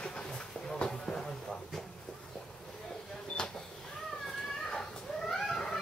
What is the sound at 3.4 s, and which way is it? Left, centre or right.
Cat, centre.